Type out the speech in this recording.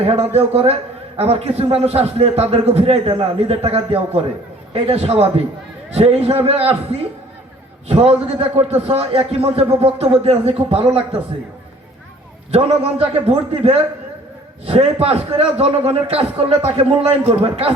হেডা দিয়েও করে, আবার কিছু মানুষ আসলে তাদেরকে ফিরাই দেয় না, নিজের টাকা দিয়েও করে, এটা স্বাভাবিক। সেই হিসাবে আসছি, সহযোগিতা করতেছ, একই মঞ্চে বক্তব্য দিয়ে খুব ভালো লাগতেছে। জনগণ যাকে ভোট দিবে সেই পাশ করে জনগণের কাজ করলে তাকে মূল্যায়ন করবে। কাজ।